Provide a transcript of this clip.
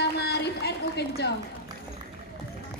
Ma'arif NU Kencong.